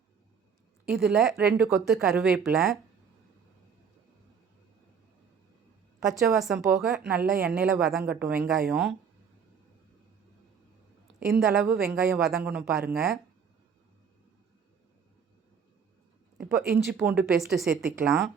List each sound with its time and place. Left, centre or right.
0.9 s speech: centre
6.1 s speech: centre
11.3 s speech: centre
16.4 s speech: centre